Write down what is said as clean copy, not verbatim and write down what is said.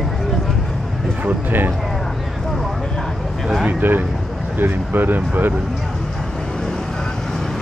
Before 10. Every day getting better and better.